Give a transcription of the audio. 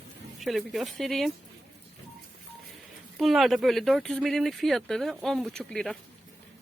Şöyle bir göstereyim. Bunlar da böyle 400 milimlik, fiyatları 10,5 lira.